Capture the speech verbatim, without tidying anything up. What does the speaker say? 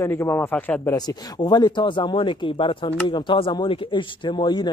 که به موفقیت برسی. ولی تا زمانی که براتون می‌گم، تا زمانی که اجتماعی.